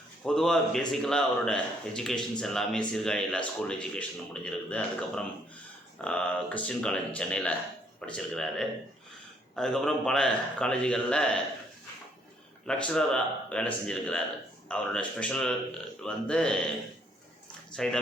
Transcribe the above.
பொதுவாக பேசிக்கலாக அவரோட எஜுகேஷன்ஸ் எல்லாமே சீர்காழியில் ஸ்கூல் எஜுகேஷன் முடிஞ்சிருக்குது. அதுக்கப்புறம் கிறிஸ்டின் காலேஜ் சென்னையில் படிச்சிருக்கிறாரு. அதுக்கப்புறம் பல காலேஜுகளில் லெக்சரராக வேலை செஞ்சுருக்கிறாரு. அவரோட ஸ்பெஷல் வந்து சைதா.